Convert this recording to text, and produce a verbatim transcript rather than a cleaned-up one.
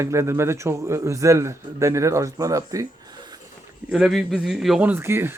Renklendirmede çok e, özel deneyler, araştırmalar yaptı. Öyle bir biz yoğunuz ki.